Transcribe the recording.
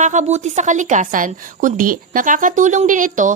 Nakakabuti sa kalikasan, kundi nakakatulong din ito.